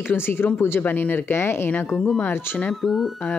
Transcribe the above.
சீக்கிரம் சீக்கிரம் பூஜை பண்ணின்னு இருக்கேன். ஏன்னா குங்கும அர்ச்சனை பூ.